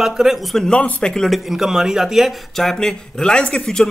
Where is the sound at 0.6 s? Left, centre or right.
Left.